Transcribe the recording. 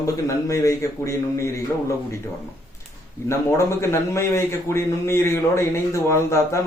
உடம்புக்கு நன்மை வைக்கக்கூடிய நுண்ணுயிரிகளை உள்ள கூட்டிட்டு வரணும். நம்ம உடம்புக்கு நன்மை வைக்கக்கூடிய நுண்ணுயிரிகளோட இணைந்து வாழ்ந்தா தான்.